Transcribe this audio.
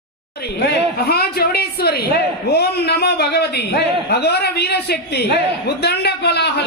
మహాచౌడేశ్వరి, ఓం నమో Bhagavati, అఘోర వీరశక్తి, ఉద్దండ కోలాహల.